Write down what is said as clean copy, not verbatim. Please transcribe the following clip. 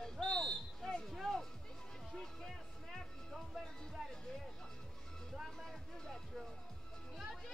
No! Hey, Jill! She can't smack you. Don't let her do that again. Do not let her do that, Jill.